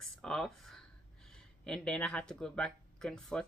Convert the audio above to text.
Off, and then I had to go back and forth.